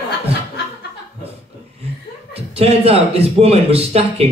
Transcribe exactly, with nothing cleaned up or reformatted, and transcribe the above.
Turns out this woman was stacking.